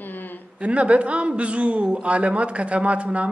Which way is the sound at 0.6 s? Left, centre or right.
Right.